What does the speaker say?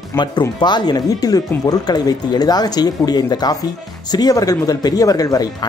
மற்றும் பால் என வீட்டில் இருக்கும் பொருட்களை வைத்து எளிதாக செய்யக்கூடிய இந்த காஃபி சிறியவர்கள் முதல் பெரியவர்கள் வரை.